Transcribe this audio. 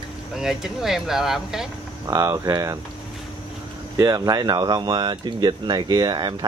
Còn nghề chính của em là làm khác. À, ok anh. Chứ em thấy nội không trứng vịt này kia em thấy.